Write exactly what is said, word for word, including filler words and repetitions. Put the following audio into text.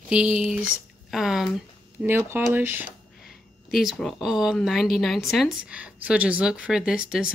These um, nail polish, these were all ninety-nine cents. So just look for this design.